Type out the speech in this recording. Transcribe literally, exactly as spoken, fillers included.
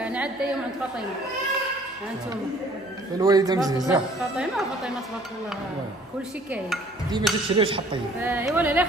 أنا عاد يوم عند فاطمة، ها أنتم. الوالدة مزهزه. فاطمة فاطمة تبارك الله كلشي كاين. ديما تشري واش حطي. ايوا لا.